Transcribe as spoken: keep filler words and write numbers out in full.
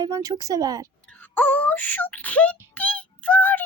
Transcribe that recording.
Hayvan çok sever. Aa, şu kedi var.